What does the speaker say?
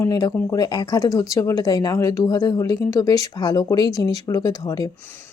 এরকম করে এক হাতে ধরছে বলে তাই, না হলে দু হাতে ধরলে কিন্তু বেশ ভালো করেই জিনিসগুলোকে ধরে।